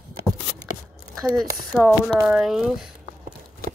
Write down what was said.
Because it's so nice.